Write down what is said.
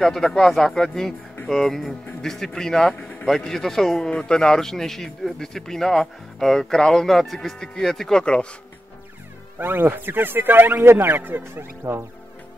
To je taková základní disciplína. Bajky, že to je náročnější disciplína a královna cyklistiky je cyklokros. Cyklistika je jenom jedna, jak se říká.